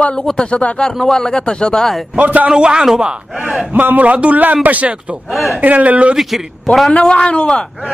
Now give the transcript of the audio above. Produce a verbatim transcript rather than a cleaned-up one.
Waa lagu tashadaa, qaarna waa laga tashadaahe. Horta anugu waxaan hubaa maamul hadduu laamba sheegto inaan la loodi karin. War anna waxaan hubaa.